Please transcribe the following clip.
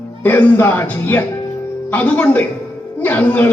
എന്താ ചെയ്യ? അതുകൊണ്ട് ഞങ്ങൾ.